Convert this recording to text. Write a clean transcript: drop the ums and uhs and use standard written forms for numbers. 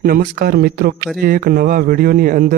નમસ્કાર મિત્રો, ફરી એક નવા વિડીયોની અંદર.